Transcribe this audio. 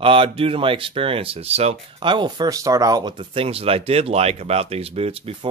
due to my experiences. So I will first start out with the things that I did like about these boots before